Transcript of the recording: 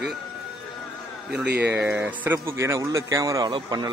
இதனுடைய சிறப்புக்கு ஏன்னா உள்ள கேமரா அலோவ் பண்ணல.